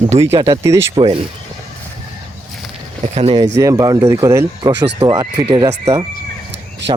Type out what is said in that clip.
2 কাঠা 30 পয়েন্ট। এখানে এই যে বাউন্ডারি করেন, প্রশস্ত 8 ফিটের রাস্তা।